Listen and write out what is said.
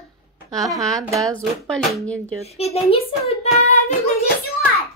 Ага, да, звук по линии идет. Видно, не судьба, видно, не судьба.